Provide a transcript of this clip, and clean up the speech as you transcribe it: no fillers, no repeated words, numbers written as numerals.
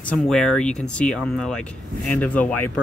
Some wear you can see on the like end of the wiper.